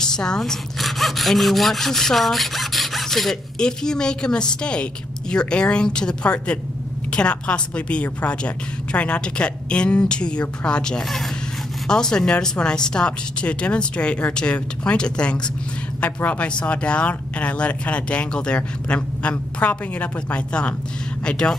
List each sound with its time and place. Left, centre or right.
0.0 s sawing: centre
5.3 s speech: centre